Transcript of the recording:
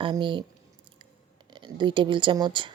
আমি 2 টেবিল চামচ।